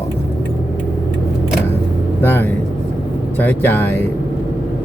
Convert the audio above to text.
ได้ ใช้จ่าย